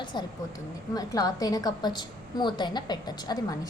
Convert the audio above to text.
సరిపోతుంది. క్లాత్ అయినా కప్పచ్చు, మూత అయినా పెట్టచ్చు, అది మన.